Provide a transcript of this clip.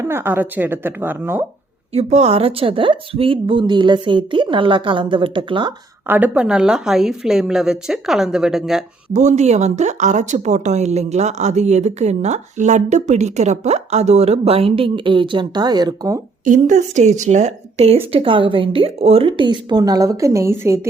அரைச்சி எடுத்துகிட்டு வரணும். இப்போது அரைச்சதை ஸ்வீட் பூந்தியில் சேர்த்தி நல்லா கலந்து விட்டுக்கலாம். அடுப்பை நல்லா ஹை ஃப்ளேமில் வச்சு கலந்து விடுங்க. பூந்தியை வந்து அரைச்சி போட்டோம் இல்லைங்களா, அது எதுக்குன்னா லட்டு பிடிக்கிறப்ப அது ஒரு பைண்டிங் ஏஜெண்ட்டாக இருக்கும். இந்த ஸ்டேஜில் டேஸ்ட்டுக்காக வேண்டி 1 டீஸ்பூன் அளவுக்கு நெய் சேர்த்து.